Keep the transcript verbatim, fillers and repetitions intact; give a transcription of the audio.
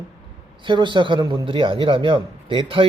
새로 시작하는 분들이 아니라면 내 타입.